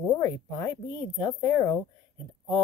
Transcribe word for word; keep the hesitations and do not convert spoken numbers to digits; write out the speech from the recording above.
Glory by means of Pharaoh and all.